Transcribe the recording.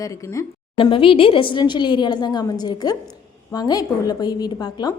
இருக்குன்னு. நம்ம வீடு ரெசிடென்ஷியல் ஏரியாவில் தாங்க அமைஞ்சிருக்கு. வாங்க இப்போ உள்ளே போய் வீடு பார்க்கலாம்.